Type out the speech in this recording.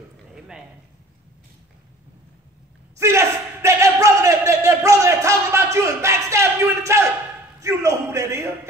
Amen. See, that brother that talking about you and backstabbing you in the church. You know who that is.